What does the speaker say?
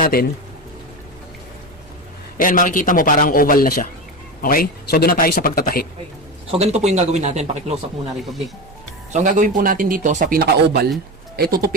Natin. Ayan, makikita mo parang oval na siya. Okay? So, doon na tayo sa pagtatahi. So, ganito po yung gagawin natin. Paki-close up muna rito, please. So, ang gagawin po natin dito sa pinaka-oval, ay tutupi.